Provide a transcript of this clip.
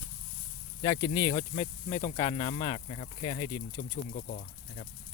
หญ้ากินนี่เขาไม่ต้องการน้ำมากนะครับ แค่ให้ดินชุ่มๆก็พอนะครับ